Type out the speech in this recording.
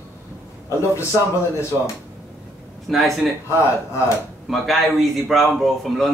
I love the sample in this one. It's nice, isn't it? Hard, hard. My guy Weezie Brown, bro, from London.